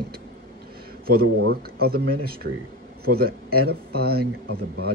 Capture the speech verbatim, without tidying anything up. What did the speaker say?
For the work of the ministry, for the edifying of the body.